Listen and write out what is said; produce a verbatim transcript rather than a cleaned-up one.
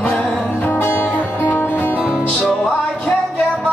So I can get my.